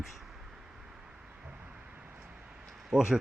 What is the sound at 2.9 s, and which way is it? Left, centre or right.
Speech, centre.